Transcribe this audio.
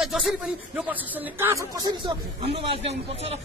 जसरी पनि यो प्रशासनले कहाँ छ, कसरी छ, हाम्रो माझ ल्याउनुपर्छ। र।